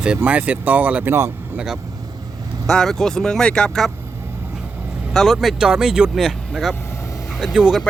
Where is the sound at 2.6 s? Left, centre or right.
Centre.